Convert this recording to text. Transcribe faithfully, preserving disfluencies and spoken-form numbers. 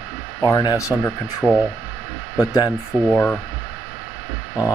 R N S under control. But then for